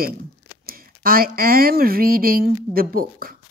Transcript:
I am reading the book.